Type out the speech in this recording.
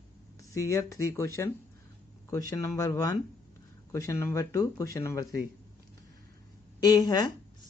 See here three question, question number 1, question number 2, question number 3। A है।